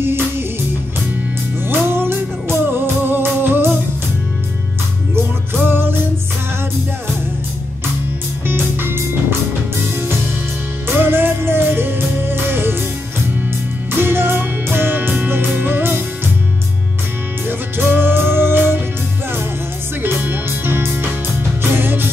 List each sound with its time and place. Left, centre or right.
0.0 s music: right
1.7 s music: right
5.1 s music: right
8.5 s music: right
10.9 s music: right
13.9 s music: right
17.5 s music: right
20.0 s music: right